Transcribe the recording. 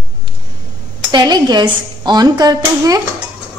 पहले gas on करते हैं।